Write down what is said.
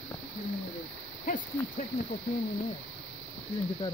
Getting into those pesky technical canyoneers. You're gonna get that.